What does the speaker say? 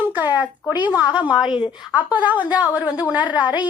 கொடியுமாக மாறியது. அப்போதான் வந்து அவர் வந்து உணர்றாரு.